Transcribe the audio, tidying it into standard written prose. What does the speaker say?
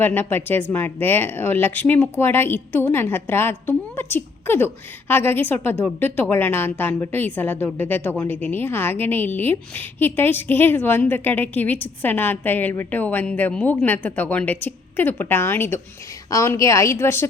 Purchase ಮಾಡಿದೆ. ಲಕ್ಷ್ಮಿ ಮುಖವಾಡ ಇತ್ತು ನನ್ನ ಹತ್ರ, ಅದು ತುಂಬ ಚಿಕ್ಕದು, ಹಾಗಾಗಿ ಸ್ವಲ್ಪ ದೊಡ್ಡದು ತೊಗೊಳ್ಳೋಣ ಅಂತ ಅಂದ್ಬಿಟ್ಟು ಈ ಸಲ ದೊಡ್ಡದೇ ತೊಗೊಂಡಿದ್ದೀನಿ. ಹಾಗೆಯೇ ಇಲ್ಲಿ ಹಿತೈಷ್ಗೆ ಒಂದು ಕಡೆ ಕಿವಿ ಚುಚ್ಸೋಣ ಅಂತ ಹೇಳ್ಬಿಟ್ಟು ಒಂದು ಮೂಗ್ನತ್ತು ತೊಗೊಂಡೆ, ಚಿಕ್ಕದು ಪುಟಾಣಿದು. ಅವನಿಗೆ 5 ವರ್ಷದ.